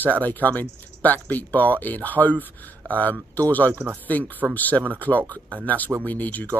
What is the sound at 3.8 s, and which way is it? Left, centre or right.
Speech, centre.